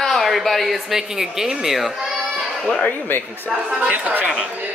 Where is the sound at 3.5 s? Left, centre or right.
Centre.